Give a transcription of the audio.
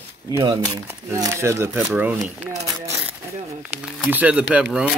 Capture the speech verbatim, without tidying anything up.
You know what I mean? No, you said the pepperoni. No, I don't. I don't know what you mean. You said the pepperoni.